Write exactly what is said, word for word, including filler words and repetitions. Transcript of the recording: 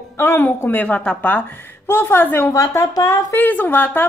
Amo comer vatapá. Vou fazer um vatapá, fiz um vatapá.